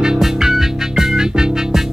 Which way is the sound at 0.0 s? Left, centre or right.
Centre.